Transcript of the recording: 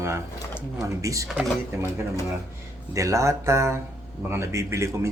Mga biscuit, yung mga ganun, mga delata, mga nabibili ko.